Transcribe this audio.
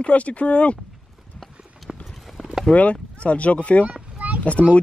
Krusty Krew. Really? That's how the Joker feel? That's the mood.